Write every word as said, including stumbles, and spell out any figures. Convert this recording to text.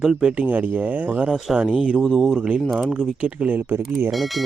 முதல் பேட்டிங் ஆடிய மகாராஷ்டிரா அணி இருபது ஓவர்களில் நான்கு விக்கெட்டுகள் இழப்பிற்கு இருநூத்தி.